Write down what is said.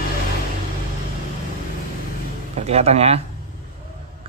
Biar kelihatan ya.